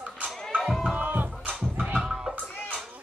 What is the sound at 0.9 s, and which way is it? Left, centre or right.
Music, right.